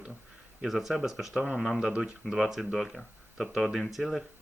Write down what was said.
І за це безкоштовно нам дадуть 20 доги, тобто 1,